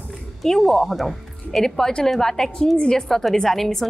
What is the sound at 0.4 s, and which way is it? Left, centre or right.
Speech, centre.